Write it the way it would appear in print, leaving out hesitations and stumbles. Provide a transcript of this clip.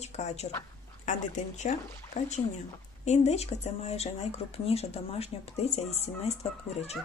Качур, а дитинча – каченя. Індичка – це майже найкрупніша домашня птиця із сімейства курячих.